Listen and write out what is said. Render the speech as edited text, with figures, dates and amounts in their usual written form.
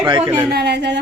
Try केलेलं. येणार आहे.